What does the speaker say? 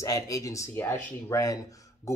Ad agency. I actually ran Google.